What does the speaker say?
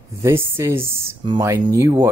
This is my new